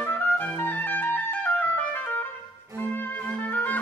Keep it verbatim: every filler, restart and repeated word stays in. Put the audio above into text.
(no speech)